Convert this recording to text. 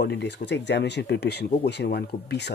इन्डेक्सको चाहिँ examination प्रिपरेसनको question 1 को B.